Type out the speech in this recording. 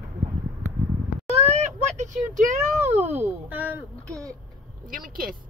Good. What did you do? Good. Give me a kiss.